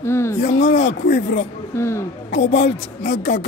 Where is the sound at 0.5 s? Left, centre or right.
Left.